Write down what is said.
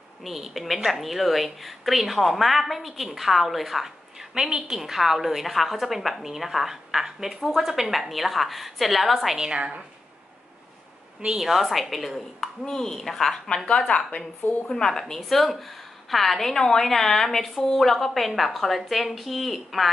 นี่เป็นเม็ดแบบนี้เลย กลิ่นหอมมากไม่มีกลิ่นคาวเลยค่ะ ไม่มีกลิ่นคาวเลยนะคะเขาจะเป็นแบบนี้นะคะอ่ะเม็ดฟูก็จะเป็นแบบนี้แหละค่ะ เสร็จแล้วเราใส่ในน้ำนี่แล้วเราใส่ไปเลย นี่นะคะ มันก็จะเป็นฟูขึ้นมาแบบนี้ ซึ่งหาได้น้อยนะ เม็ดฟูแล้วก็เป็นแบบคอลลาเจนที่มา